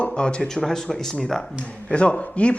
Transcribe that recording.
제출을 할 수가 있습니다. 그래서 이